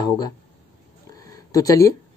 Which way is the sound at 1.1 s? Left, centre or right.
Centre.